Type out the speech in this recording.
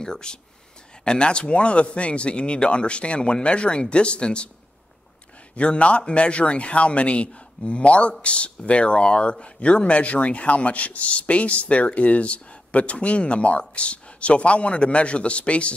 And that's one of the things that you need to understand. When measuring distance, you're not measuring how many marks there are, you're measuring how much space there is between the marks. So if I wanted to measure the spaces